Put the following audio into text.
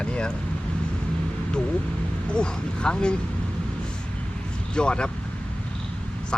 นี่ฮะ ดูโอ้อีกครั้งหนึ่ง ยอดครับ